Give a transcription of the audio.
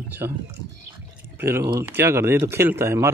अच्छा, फिर वो क्या करते? ये तो खेलता है, मार।